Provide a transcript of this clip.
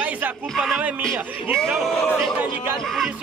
Mas a culpa não é minha. Então, cê tá ligado, por isso.